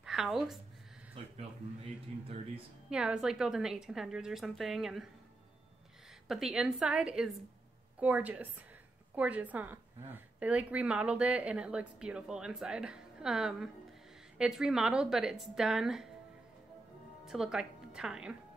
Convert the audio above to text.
house. It's like built in the 1830s. Yeah, it was like built in the 1800s or something. But the inside is gorgeous. Gorgeous, huh? Yeah. They like remodeled it and it looks beautiful inside. It's remodeled, but it's done to look like the time.